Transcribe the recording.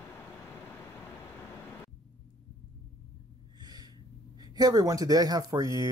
Hey everyone, today I have for you